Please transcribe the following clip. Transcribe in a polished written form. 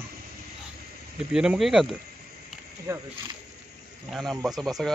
මේ පියන මොකේ එකක්ද? එහා පැත්තේ. මෙයා නම් බස බස.